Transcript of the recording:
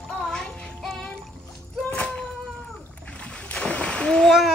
I am strong. Wow.